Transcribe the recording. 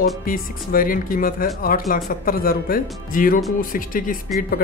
और P6 variant कीमत है 8,70,000 रुपये। 0 to 60 की स्पीड।